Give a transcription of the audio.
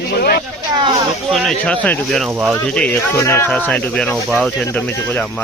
166 રૂપિયાનો ભાવ છે. 166 રૂપિયાનો ભાવ છે અને તમે જોવો છો.